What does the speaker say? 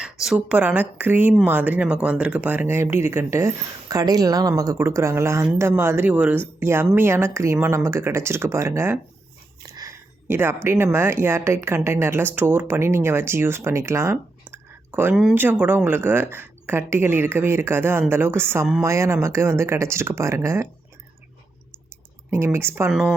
சூப்பரான க்ரீம் மாதிரி நமக்கு வந்திருக்கு பாருங்கள். எப்படி இருக்குன்ட்டு. கடையிலலாம் நமக்கு கொடுக்குறாங்களா அந்த மாதிரி ஒரு யம்மியான க்ரீமாக நமக்கு கிடச்சிருக்கு பாருங்கள். இதை அப்படியே நம்ம ஏர்டைட் கண்டெய்னரில் ஸ்டோர் பண்ணி நீங்கள் வச்சு யூஸ் பண்ணிக்கலாம். கொஞ்சம் கூட உங்களுக்கு கட்டிகள் இருக்கவே இருக்காது. அந்தளவுக்கு செம்மையாக நமக்கு வந்து கிடச்சிருக்கு பாருங்கள். நீங்கள் மிக்ஸ் பண்ணணும்.